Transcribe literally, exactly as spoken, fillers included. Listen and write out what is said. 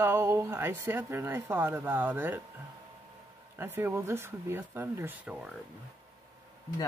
So I sat there and I thought about it. I figured, well, this would be a thunderstorm. No.